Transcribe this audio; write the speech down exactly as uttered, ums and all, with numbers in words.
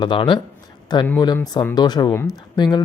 താണ്. തന്മൂലം സന്തോഷവും നിങ്ങളുടെ.